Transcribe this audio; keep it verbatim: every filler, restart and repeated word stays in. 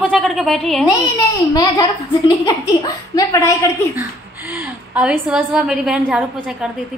पोछा करके बैठी है। नहीं नहीं, मैं झाड़ू पोछा नहीं करती हूँ, मैं पढ़ाई करती हूँ। अभी सुबह सुबह मेरी बहन झाड़ू पोछा कर दी थी।